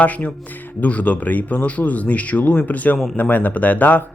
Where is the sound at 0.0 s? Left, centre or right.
Left.